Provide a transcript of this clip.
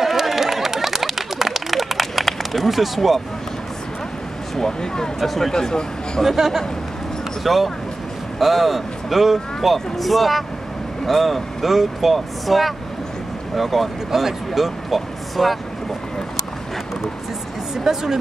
Et vous, c'est soie. Soie. La suavité. Attention. 1, 2, 3. Soie. 1, 2, 3. Soie. Allez, encore un. 1, 2, 3. Soie. C'est bon. C'est pas sur le